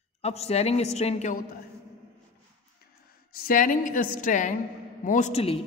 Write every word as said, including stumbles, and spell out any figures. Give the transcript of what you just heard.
अब sharing strain क्या होता है? Shearing strain mostly.